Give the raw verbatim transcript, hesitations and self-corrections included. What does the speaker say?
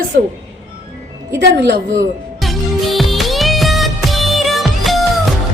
So ఇదా నీ love? కన్నీళ్ళ తీరంలో.